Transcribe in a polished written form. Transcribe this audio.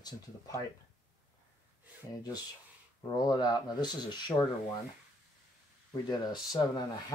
It's into the pipe. And you just roll it out. Now this is a shorter one. We did a 7.5.